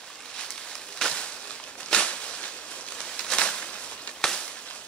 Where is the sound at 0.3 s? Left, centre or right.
Left.